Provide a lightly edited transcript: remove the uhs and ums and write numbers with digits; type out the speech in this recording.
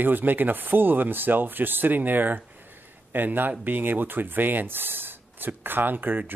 He was making a fool of himself, just sitting there and not being able to advance to conquer.